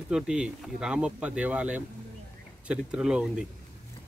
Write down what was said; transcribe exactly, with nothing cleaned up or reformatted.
తోటి ఈ రామప్ప దేవాలయం చరిత్రలో ఉంది.